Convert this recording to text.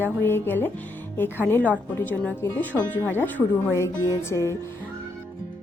হয়ে গেলে এখানে লটপটির জন্য কিন্তু সবজি ভাজা শুরু হয়ে গিয়েছে।